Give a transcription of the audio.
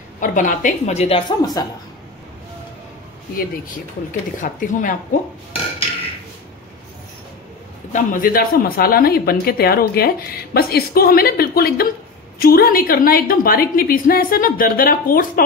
और बनाते हैं एक मजेदार सा मसाला। ये देखिए, खोल के दिखाती हूँ मैं आपको। इतना मजेदार सा मसाला ना ये बन के तैयार हो गया है। बस इसको हमें ना बिल्कुल एकदम चूरा नहीं करना है, एकदम बारीक नहीं पीसना है, ऐसा ना दरदरा कोर्स।